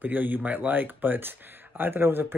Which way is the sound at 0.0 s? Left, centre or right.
Centre.